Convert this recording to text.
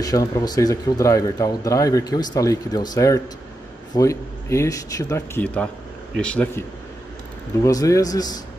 Deixando para vocês aqui o driver, tá? O driver que eu instalei que deu certo foi este daqui, tá? Este daqui. Duas vezes.